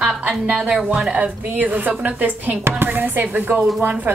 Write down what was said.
Up another one of these. Let's open up this pink one. We're gonna save the gold one for